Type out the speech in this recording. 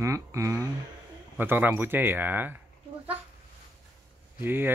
Potong rambutnya ya. Nggak usah. Iya.